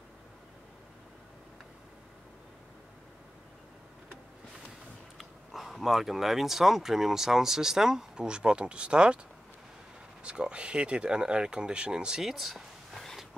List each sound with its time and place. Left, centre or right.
5.1 s speech: centre
10.2 s speech: centre
12.2 s a sound: centre